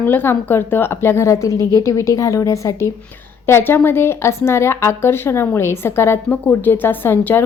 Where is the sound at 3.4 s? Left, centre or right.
Left.